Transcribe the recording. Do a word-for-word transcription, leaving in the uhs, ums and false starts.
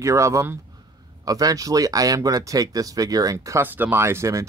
Of him. Eventually, I am gonna take this figure and customize him into